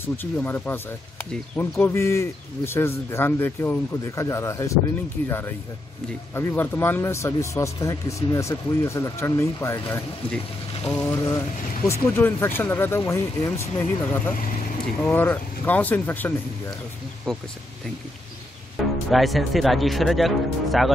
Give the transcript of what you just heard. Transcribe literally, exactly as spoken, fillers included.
सूची भी हमारे पास है जी। उनको भी विशेष ध्यान देके और उनको देखा जा रहा है, स्क्रीनिंग की जा रही है। जी। अभी वर्तमान में सभी स्वस्थ हैं, किसी में ऐसे कोई ऐसे लक्षण नहीं पाए गए हैं। जी। और उसको जो इन्फेक्शन लगा था वहीं एम्स में ही लगा था जी। और गांव से इन्फेक्शन नहीं गया है उसमें। Okay sir, thank you. Raisen से राजेश रजक, सागर।